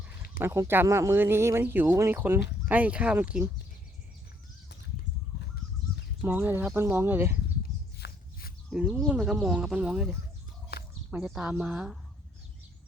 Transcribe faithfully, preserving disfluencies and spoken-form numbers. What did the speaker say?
มันคงจำอะมือนี้มันหิวมันมีคนให้ข้าวมันกิน มองเลยครับ มันมองเลย อยู่นู้นมันก็มองครับมันมองเลย มันจะตามมา